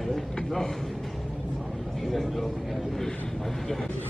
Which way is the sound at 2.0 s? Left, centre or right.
Centre.